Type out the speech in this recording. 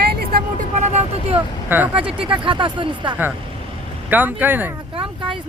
नुसता मोठेपणा धावतो त्यो. लोकांची टीका खात असतो नुसता. काम काय नाही. काम काहीच.